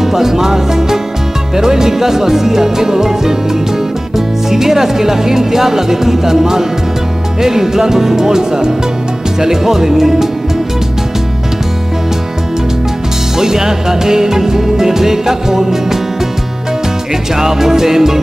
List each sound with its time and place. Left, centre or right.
0.0 s music: centre
4.5 s music: centre
13.4 s music: centre
17.4 s music: centre